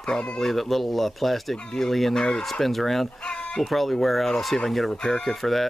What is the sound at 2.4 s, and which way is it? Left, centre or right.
Speech, centre.